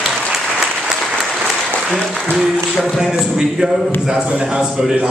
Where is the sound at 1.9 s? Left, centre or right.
Centre.